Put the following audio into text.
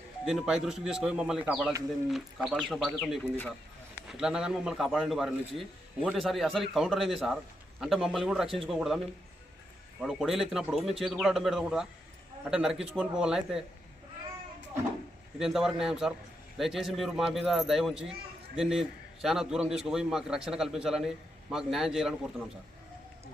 దీన్ని పై దృష్టికి తీసుకుపోయి మమ్మల్ని కాపాడాల్సిన బాధ్యత మీకు ఉంది సార్. ఎట్లన్నా కానీ మమ్మల్ని కాపాడండి వారి నుంచి. ఇంకోటి సార్, అసలు ఈ కౌంటర్ ఏంది సార్? అంటే మమ్మల్ని కూడా రక్షించుకోకూడదా మేము? వాడు కొడేలు ఎత్తినప్పుడు మేము చేతులు కూడా అడ్డం పెడకూడదా? అంటే నరికించుకొని పోవాలని అయితే ఇది ఎంతవరకు న్యాయం సార్? దయచేసి మీరు మా మీద దయ ఉంచి దీన్ని చాలా దూరం తీసుకుపోయి మాకు రక్షణ కల్పించాలని, మాకు న్యాయం చేయాలని కోరుతున్నాం సార్.